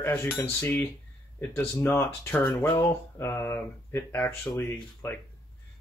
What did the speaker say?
As you can see, it does not turn well. It actually like